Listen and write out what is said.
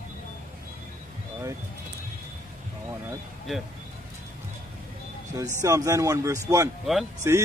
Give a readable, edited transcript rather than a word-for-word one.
Alright. One, right? Yeah. So it's Psalms 91 verse 1. One. Say,